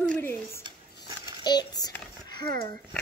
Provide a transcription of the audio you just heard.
Who it is. It's her.